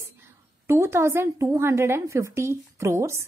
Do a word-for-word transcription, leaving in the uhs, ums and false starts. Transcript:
two thousand two hundred and fifty crores.